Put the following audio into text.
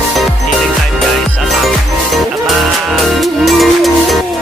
Eating time, guys. Attack. Attack.